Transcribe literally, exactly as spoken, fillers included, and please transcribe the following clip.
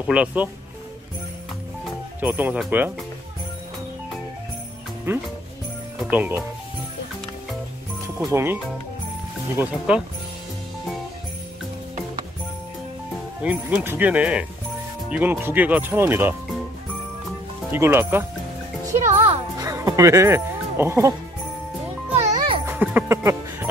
골랐어? 저 어떤 거 살 거야? 응? 어떤 거? 초코송이? 이거 살까? 이건, 이건 두 개네. 이거는 두 개가 천 원이다. 이걸로 할까? 싫어. 왜? 어? 이거.